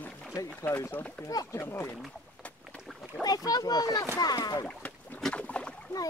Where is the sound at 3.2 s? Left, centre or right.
Left.